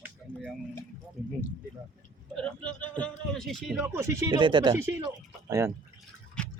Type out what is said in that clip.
Sisilo ako, sisilo. Ito. Sisilo. Ayan.